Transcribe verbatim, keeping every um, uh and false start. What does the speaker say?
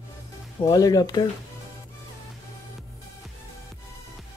Wall adapter.